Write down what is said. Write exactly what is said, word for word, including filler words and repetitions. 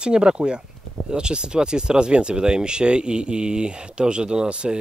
Nie brakuje. Znaczy sytuacji jest coraz więcej, wydaje mi się, i, i to, że do nas